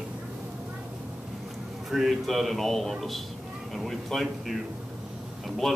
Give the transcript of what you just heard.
Create that in all of us. And we thank you and bless.